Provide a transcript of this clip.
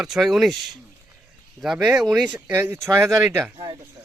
6 19 যাবে, 19 6000 এটা। হ্যাঁ, এটা।